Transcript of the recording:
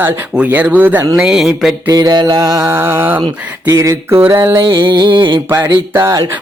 உயர்வு தன்னை பெற்றிடலாம். திருக்குறளை படித்தால்.